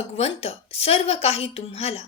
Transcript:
भगवंत सर्व काही तुम्हाला.